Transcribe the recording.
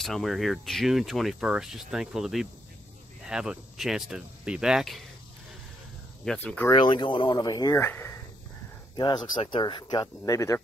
Time we were here June 21st. Just thankful to have a chance to be back. We got some grilling going on over here. Guys, looks like maybe they're